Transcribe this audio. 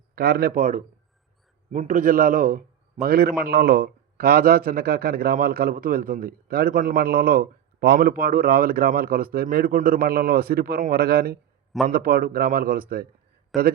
కార్నేపాడు. గుంటూరు జిల్లాలో మంగళగిరి మండలంలో కాజా, చిన్నకాకాని గ్రామాలు కలుపుతూ వెళ్తుంది. తాడికొండల మండలంలో పాములపాడు, రావెల గ్రామాలు కలుస్తాయి. మేడికొండూరు మండలంలో సిరిపురం, వరగాని, మందపాడు గ్రామాలు కలుస్తాయి. పెద.